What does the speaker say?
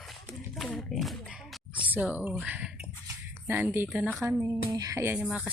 Grabe. So, nandito na kami. Ayan yung mga.